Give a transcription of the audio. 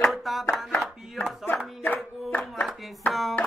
Eu tava na pior, só me negou uma atenção.